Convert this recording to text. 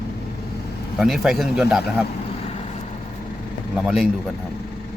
ตอนนี้ไฟเครื่องยนต์ดับนะครับ เรามาเร่งดูกันครับ